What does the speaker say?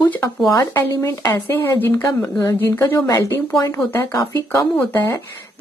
कुछ अपवाद एलिमेंट ऐसे हैं जिनका जो मेल्टिंग पॉइंट होता है काफी कम होता है।